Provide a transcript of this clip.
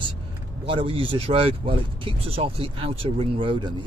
Why do we use this road? Well, it keeps us off the outer ring road and the